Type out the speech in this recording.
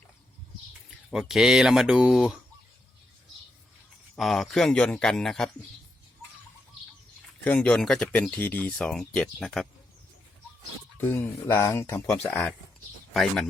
โอเคเรามาดู เครื่องยนต์กันนะครับ เครื่องยนต์ก็จะเป็น TD 27นะครับ เพิ่งล้างทำความสะอาด ไปห